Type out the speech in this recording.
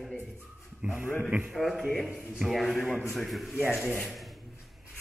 I'm ready. Okay. So where do you want to take it? Yeah, there.